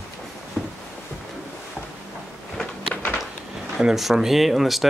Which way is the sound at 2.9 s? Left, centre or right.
Left.